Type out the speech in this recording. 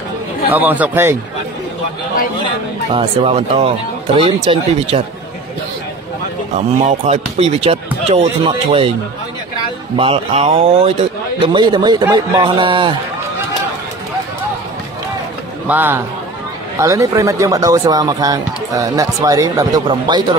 បាទបងសុខហេងបាទសេវាបន្តត្រៀមចេញពីវិចិត្រមកហើយពីវិចិត្រចូលថ្នាក់ឆ្វេងបាល់ឲ្យទៅដមីដមីដមីបោះណាបាទឥឡូវនេះប្រិមិត្តយើងមកដូរសេវាមកខាងអ្នកស្វាយរៀងដែលបន្ទុក8ទល់។